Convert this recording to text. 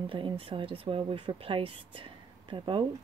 The inside as well, we've replaced the bolt.